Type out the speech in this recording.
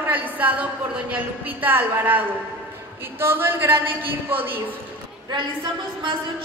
Realizado por doña Lupita Alvarado y todo el gran equipo DIF. Realizamos más de